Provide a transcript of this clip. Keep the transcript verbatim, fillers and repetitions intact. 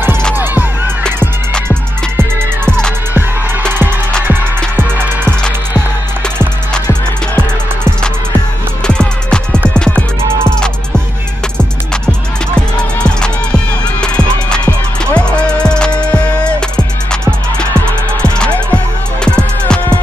Uh-oh.